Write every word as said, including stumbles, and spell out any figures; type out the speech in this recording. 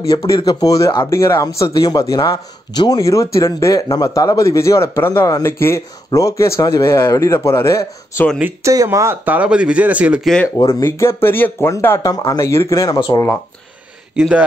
எப்படி இருக்க போகுது அப்படிங்கிற அம்சத்தையும் பார்த்தீங்கன்னா ஜூன் இருபத்தி ரெண்டு நம்ம தளபதி விஜயோட பிறந்தநாள் அன்னைக்கு லோகேஷ் கனகராஜ் வெளியிட போறாரு. ஸோ நிச்சயமா தளபதி விஜய் ரசிகர்களுக்கு ஒரு மிகப்பெரிய கொண்டாட்டம் அன்னைக்கு இருக்குன்னே நம்ம சொல்லலாம். இந்த.